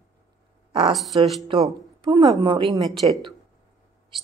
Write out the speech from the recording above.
Аз също, промърмори мечето.